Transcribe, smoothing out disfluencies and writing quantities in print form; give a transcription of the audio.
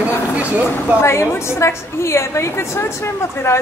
Maar je moet straks hier, maar je kunt zo het zwembad weer uit.